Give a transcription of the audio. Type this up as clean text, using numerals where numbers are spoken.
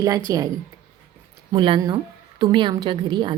लीलाची आई. मुलांनो, तुम्ही आमच्या घरी आला.